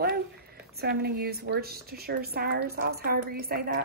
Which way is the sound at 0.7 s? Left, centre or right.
Right.